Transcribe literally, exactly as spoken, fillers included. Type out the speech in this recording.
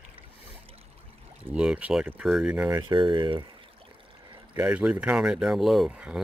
Looks like a pretty nice area. Guys, leave a comment down below.